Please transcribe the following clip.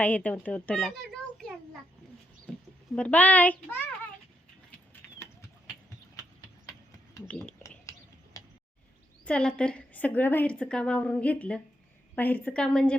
येतो तुला. बरं, बाय. गेले. चला तर सगळं बाहेरचं काम आवरून घेतलं. बाहेरचं काम म्हणजे.